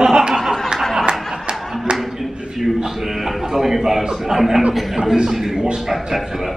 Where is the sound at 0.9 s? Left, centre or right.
Right.